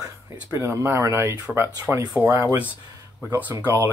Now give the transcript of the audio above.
It's been in a marinade for about 24 hours. We've got some garlic.